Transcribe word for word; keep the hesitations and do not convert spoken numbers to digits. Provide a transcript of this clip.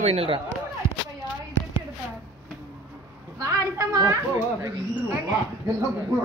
போய் நில்றா. வா அனிதாமா.